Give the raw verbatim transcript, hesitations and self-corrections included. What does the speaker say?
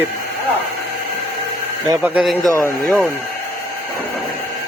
Kaya pagdating doon, yun.